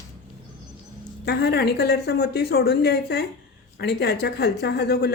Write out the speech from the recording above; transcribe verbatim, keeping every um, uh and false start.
तर हा राणी कलरचा मोती सोडून द्यायचा आहे आणि त्याच्या खालचा हा जो गुलाब.